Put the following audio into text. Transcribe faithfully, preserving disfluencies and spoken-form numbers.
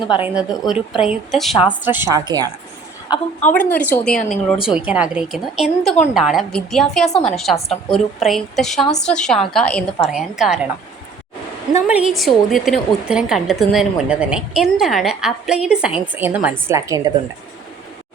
പറയുന്നത് ഒരു പ്രയുക്ത ശാസ്ത്രശാഖയാണ്. അപ്പം അവിടുന്ന് ഒരു ചോദ്യം ഞാൻ നിങ്ങളോട് ചോദിക്കാൻ ആഗ്രഹിക്കുന്നു. എന്തുകൊണ്ടാണ് വിദ്യാഭ്യാസ മനഃശാസ്ത്രം ഒരു പ്രയുക്ത ശാസ്ത്രശാഖ എന്ന് പറയാൻ കാരണം? നമ്മൾ ഈ ചോദ്യത്തിന് ഉത്തരം കണ്ടെത്തുന്നതിന് മുന്നേ തന്നെ എന്താണ് അപ്ലൈഡ് സയൻസ് എന്ന് മനസ്സിലാക്കേണ്ടതുണ്ട്.